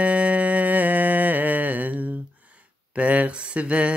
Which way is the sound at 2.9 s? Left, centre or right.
Right.